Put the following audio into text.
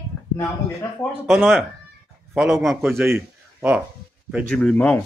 Não, muleta é força. Ô, Noé, fala alguma coisa aí. Ó, pé de limão.